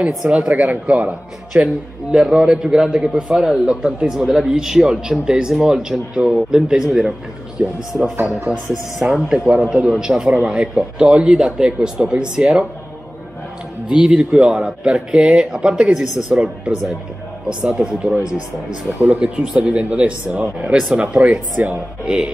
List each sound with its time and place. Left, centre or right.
0.0 s a man's voice: centre
0.4 s a man's voice: right; by 7.2 s centre
7.6 s speech: centre
8.3 s a man's voice: centre
13.8 s a man's voice: centre; by 21.7 s right
22.0 s a man's voice: centre